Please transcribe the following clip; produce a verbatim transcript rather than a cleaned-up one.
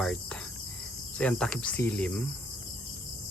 So yan, takip silim.